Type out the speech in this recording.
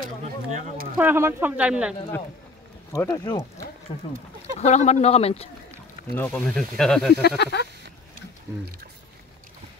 খোৱাৰ সময়ত চব টাইম নাই। খোৱাৰ সময়ত ন' কমেণ্টছ। No comment.